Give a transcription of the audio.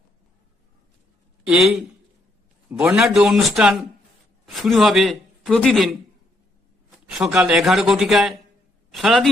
এই বর্ণাঢ্য অনুষ্ঠান শুরু হবে প্রতিদিন সকাল 11 ঘটিকায়। সারাদিন।